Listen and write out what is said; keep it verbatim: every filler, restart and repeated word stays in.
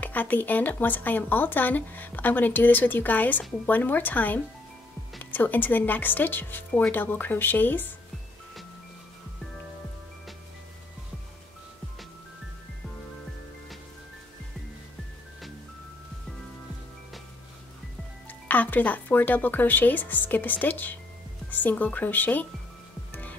At the end, once I am all done, but I'm gonna do this with you guys one more time. So into the next stitch, four double crochets. After that four double crochets, skip a stitch, single crochet.